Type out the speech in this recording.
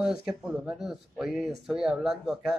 Es que por lo menos hoy estoy hablando acá.